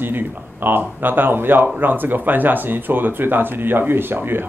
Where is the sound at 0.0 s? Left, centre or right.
Right.